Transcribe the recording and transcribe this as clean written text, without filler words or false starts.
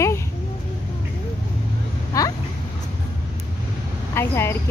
¿Ah? Ay, saber qué.